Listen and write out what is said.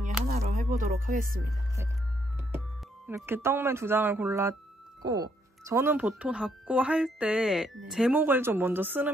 하나로 해보도록 하겠습니다. 네. 이렇게 떡메 두 장을 골랐고 저는 보통 다꾸 할 때 제목을 좀 먼저 쓰는.